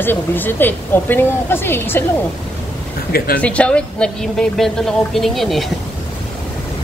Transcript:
Kasi mabilis ito eh. Opening mo kasi, isa lang. Ganun. Si Chawit, nag-iimbento ng opening yan eh.